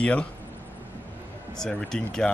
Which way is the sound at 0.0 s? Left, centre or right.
Centre.